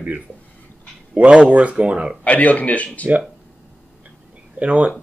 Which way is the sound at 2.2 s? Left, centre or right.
Left.